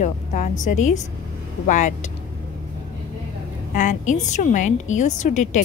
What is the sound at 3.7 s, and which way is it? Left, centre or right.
A woman's voice, left.